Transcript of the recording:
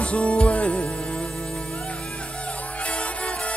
Away.